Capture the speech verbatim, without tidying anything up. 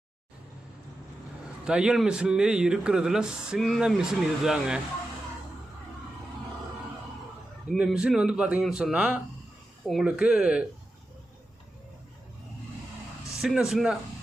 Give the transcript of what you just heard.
தையல் மிஷின்லேயே இருக்கிறதுல சின்ன மிஷின் இதுதாங்க. இந்த மிஷின் வந்து பார்த்தீங்கன்னு சொன்னால் உங்களுக்கு சின்ன சின்ன.